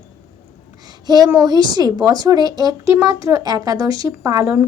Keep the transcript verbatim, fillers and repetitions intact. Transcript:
হে মহিষী, বছরে একটি মাত্র একাদশী পালন।